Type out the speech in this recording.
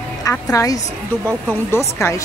Atrás do balcão dos caixas.